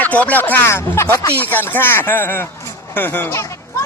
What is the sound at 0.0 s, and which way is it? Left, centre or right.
Speech, left.